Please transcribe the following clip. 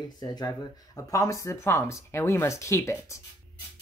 Said the driver. A promise is a promise, and we must keep it.